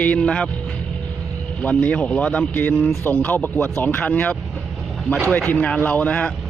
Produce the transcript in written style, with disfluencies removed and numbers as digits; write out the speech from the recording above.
กินนะครับ วันนี้6ล้อดำกินส่งเข้าประกวด2คันครับ มาช่วยทีมงานเรานะฮะ